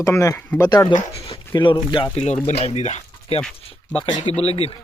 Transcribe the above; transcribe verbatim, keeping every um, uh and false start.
તમને બતાડી દઉં પિલોર, આ પિલોર બનાવી દીધા. કેમ બાકાજી કી બોલી ગઈ.